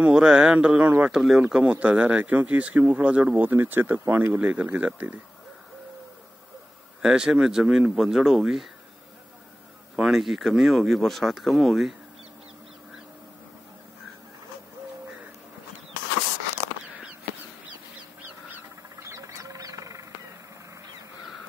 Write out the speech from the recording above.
हो रहा है, underground water level कम होता जा रहा है, क्योंकि इसकी मुखड़ा जड़ बहुत नीचे तक पानी को लेकर के जाती थी। ऐसे में जमीन बंजर होगी, पानी की कमी होगी, बरसात कम होगी।